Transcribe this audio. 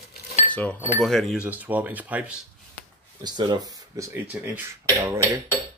So I'm gonna go ahead and use those 12-inch pipes instead of this 18-inch I have right here.